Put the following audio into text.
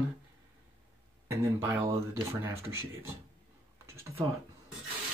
And then buy all of the different aftershaves. Just a thought.